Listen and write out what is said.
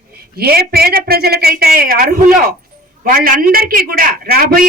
ఏ పేద ప్రజలకైతే అర్హులో వాళ్ళందరికీ కూడా రాబోయే.